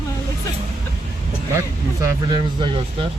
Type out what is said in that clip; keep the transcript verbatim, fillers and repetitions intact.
Bak, misafirlerimizi de göster.